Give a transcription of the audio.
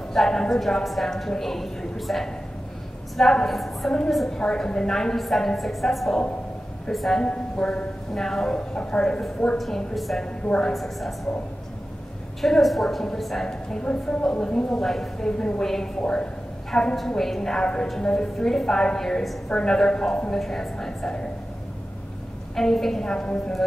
That number drops down to an 83%. So that means someone who was a part of the 97 successful percent were now a part of the 14% who were unsuccessful. To those 14%, they went from living the life they've been waiting for, having to wait an average another 3 to 5 years for another call from the transplant center. Anything can happen within those